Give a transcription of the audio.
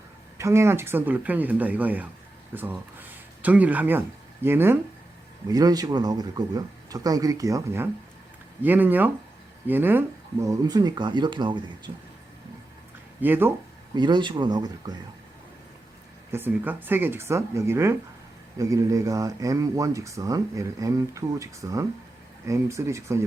평행한 직선들로 표현이 된다 이거예요. 그래서 정리를 하면 얘는 뭐 이런 식으로 나오게 될 거고요. 적당히 그릴게요. 그냥 얘는요. 얘는 뭐 음수니까 이렇게 나오게 되겠죠. 얘도 뭐 이런 식으로 나오게 될 거예요. 됐습니까? 세 개 직선, 여기를 내가 M1 직선, 얘를 M2 직선, M3 직선.